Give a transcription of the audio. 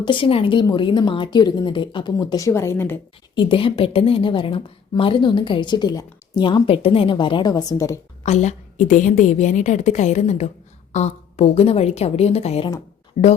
മുത്തശ്ശനാണെങ്കിൽ മുറിയിൽ നിന്ന് മാറ്റി ഒരുങ്ങുന്നുണ്ട്. അപ്പൊ മുത്തശ്ശി പറയുന്നുണ്ട്, ഇദ്ദേഹം പെട്ടെന്ന് തന്നെ വരണം, മരുന്നൊന്നും കഴിച്ചിട്ടില്ല. ഞാൻ പെട്ടെന്ന് തന്നെ വരാടോ വസുന്ധരെ. അല്ല, ഇദ്ദേഹം ദേവയാനിയുടെ അടുത്ത് കയറുന്നുണ്ടോ? ആ, പോകുന്ന വഴിക്ക് അവിടെയൊന്ന് കയറണം.